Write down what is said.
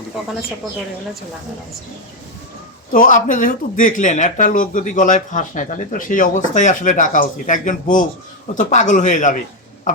ওখানে ছোট দড়ি হলে ঝোলানো আছে। তো আপনি যেহেতু দেখলেন একটা লোক যদি গলায় ফাঁস নেয় তাহলে তো সেই অবস্থায় আসলে ডাকা উচিত। একজন বউ ও তো পাগল হয়ে যাবে।